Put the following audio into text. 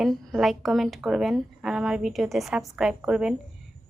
Like comment করবেন আর আমার ভিডিওতে সাবস্ক্রাইব করবেন।